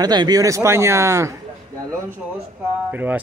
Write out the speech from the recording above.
También vivió en España. De Alonso, Oscar. Pero.